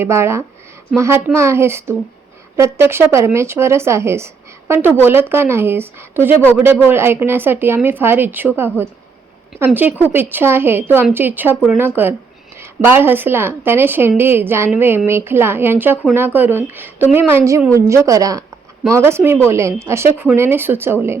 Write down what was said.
बाळा, महात्मा आहेस तू, प्रत्यक्ष परमेश्वरच आहेस. पण तू बोलत का नाहीस? तुझे बोबडे बोल ऐकण्यासाठी आम्ही फार इच्छुक आहोत. आमची खूप इच्छा आहे, तू आमची इच्छा पूर्ण कर. बाळ हसला. त्याने शेंडी, जानवे, मेखला यांच्या खुणा करून तुम्ही माझी मुंज करा, मगच मी बोलेन असे खुणेने सुचवले.